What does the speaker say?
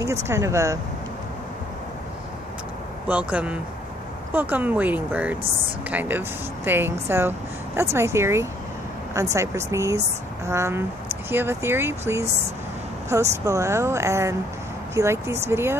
Think it's kind of a welcome wading birds kind of thing. So that's my theory on cypress knees. If you have a theory, please post below, and if you like these videos,